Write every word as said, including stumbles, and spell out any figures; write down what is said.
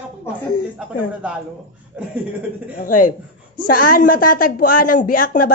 At least ako na nanalo. Okay. Saan matatagpuan ang biak na